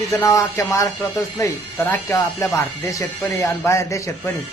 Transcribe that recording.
तिचं नाव अख्ख्या महाराष्ट्रातच नाही तर अख्ख्या आपल्या भारत देशात पण आहे आणि बाहेर देशात पण आहे.